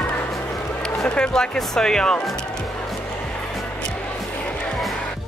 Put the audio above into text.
Cocoa Black is so yum.